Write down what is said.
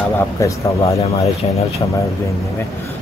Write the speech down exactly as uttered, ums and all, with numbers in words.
अब आपका इस्तकबाल है हमारे चैनल शमा उर्दू हिंदी में।